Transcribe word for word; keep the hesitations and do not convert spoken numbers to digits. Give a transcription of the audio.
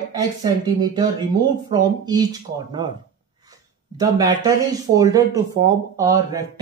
X centimeter removed from each corner. The matter is folded to form a rectangle.